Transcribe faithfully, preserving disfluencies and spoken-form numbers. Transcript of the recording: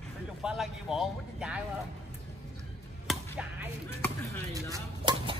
Dùng ba lăng đi bộ mới chạy mà. Chạy. Hay lắm.